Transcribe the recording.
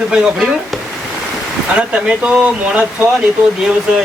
ભાઈ, વાપર્યું? અને તમે તો માણસ છો ને, એ તો દેવ છે.